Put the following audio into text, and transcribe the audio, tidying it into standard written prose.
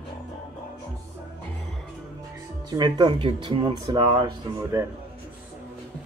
Tu m'étonnes que tout le monde se l'arrache, ce modèle.